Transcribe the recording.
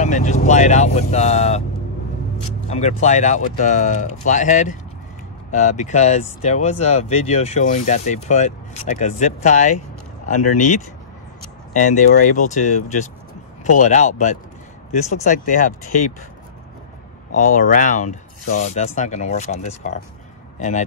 And just ply it out with, I'm gonna ply it out with the flathead because there was a video showing that they put like a zip tie underneath and they were able to just pull it out, but this looks like they have tape all around, so that's not gonna work on this car. And I